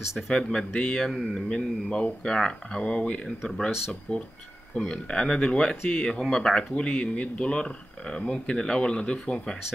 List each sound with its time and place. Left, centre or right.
0.3 s speech: centre
1.1 s speech: centre
1.5 s speech: centre